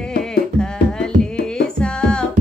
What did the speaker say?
देखली।